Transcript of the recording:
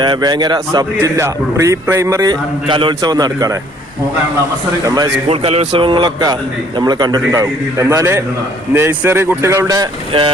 Vengara sub ജില്ല pre primary കലോത്സവം നടക്കുകയാണ്. നമ്മളെ സ്കൂൾ കലോത്സവങ്ങളൊക്കെ നമ്മൾ കണ്ടിട്ടുണ്ടാവും. എന്നാല് നഴ്സറി കുട്ടികളുടെ